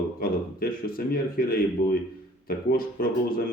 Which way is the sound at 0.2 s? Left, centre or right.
Left.